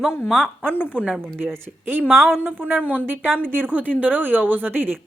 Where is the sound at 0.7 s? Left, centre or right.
Left.